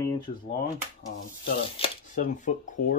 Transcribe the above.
Inches long. It's got a 7-foot cord.